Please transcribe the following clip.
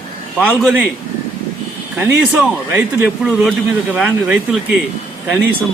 పాల్గొని కనీసం రైతులు ఎప్పుడు రోడ్డు మీదకి రాని రైతులకి కనీసం.